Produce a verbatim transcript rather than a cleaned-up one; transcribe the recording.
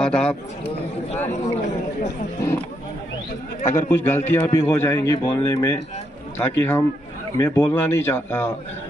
आदाब। अगर कुछ गलतियां भी हो जाएंगी बोलने में, ताकि हम मैं बोलना नहीं चाह।